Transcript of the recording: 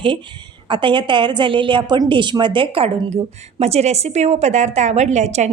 आता या तयार झालेले आपण डिशमध्ये काढून घेऊ. माझी रेसिपी व पदार्थ आवडल्या. चॅनल.